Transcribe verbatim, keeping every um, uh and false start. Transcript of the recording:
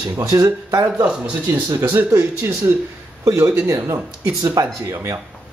情况。其实大家都知道什么是近视，可是对于近视会有一点点那种一知半解，有没有？